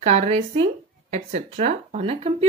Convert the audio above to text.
car racing, etc. on a computer.